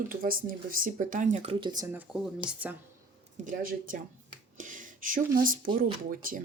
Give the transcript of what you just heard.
Тут у вас ніби всі питання крутяться навколо місця для життя. Що в нас по роботі?